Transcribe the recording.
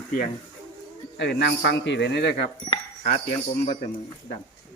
เตียง เออนั่งฟังพี่ไว้นี่เลยครับ ขาเตียงผมบ่เสมอดำ